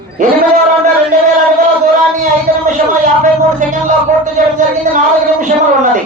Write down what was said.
8వ రౌండ్ 2000 అడుగుల దూరాన్ని 5 నిమిషముల 53 సెకండ్ల పూర్తి చేయడం జరిగింది. 4 నిమిషములు ఉన్నది.